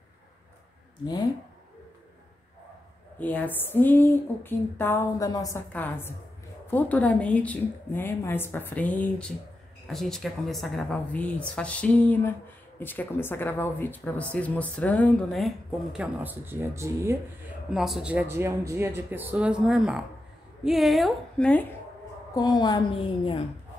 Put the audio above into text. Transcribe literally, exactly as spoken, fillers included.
Né? E é assim o quintal da nossa casa. Futuramente, né, mais pra frente, a gente quer começar a gravar o vídeo, faxina, a gente quer começar a gravar o vídeo pra vocês mostrando, né, como que é o nosso dia a dia. O nosso dia a dia é um dia de pessoas normal. E eu, né, com a minha